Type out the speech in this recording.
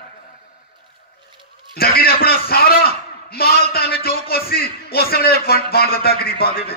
زکی نے اپنا سارا مال دھن جو کچھ سی، اس ویلے ونڈ دتا غریباں دے وچ۔